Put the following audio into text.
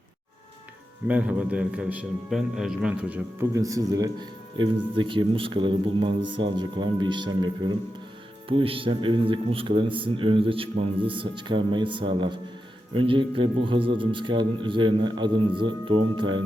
Merhaba değerli kardeşlerim, ben Ercüment Hoca. Bugün sizlere evinizdeki muskaları bulmanızı sağlayacak olan bir işlem yapıyorum. Bu işlem evinizdeki muskaların sizin önünüze çıkarmayı sağlar. Öncelikle bu hazırladığımız kağıdın üzerine adınızı, doğum tarihinizi,